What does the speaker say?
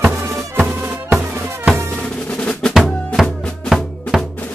(no speech)